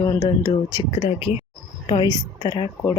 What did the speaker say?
ಒಂದೊಂದು ಚಿಕ್ಕದಾಗಿ ಟಾಯ್ಸ್ ತರ ಕೂಡ.